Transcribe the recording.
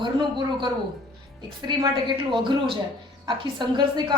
ઘરનું પૂરું કરવું એક સ્ત્રી માટે કેટલું અઘરું છે. આખી સંઘર્ષની.